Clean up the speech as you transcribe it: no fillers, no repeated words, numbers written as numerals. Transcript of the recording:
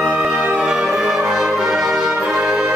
(no speech)